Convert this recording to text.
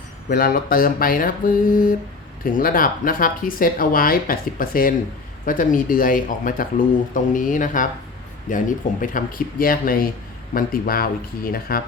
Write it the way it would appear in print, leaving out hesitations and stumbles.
เวลาเราเติมไปนะปื๊ดถึงระดับนะครับที่เซตเอาไว้ 80%ก็จะมีเดือยออกมาจากรูตรงนี้นะครับ เดี๋ยวนี้ผมไปทำคลิปแยกใน multivalve อีกทีนะครับ